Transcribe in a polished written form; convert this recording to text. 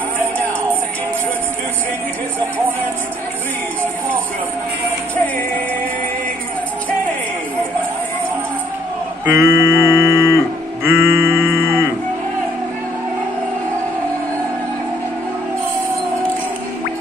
And now, introducing his opponent, please welcome King Kenny. Boo! Boo!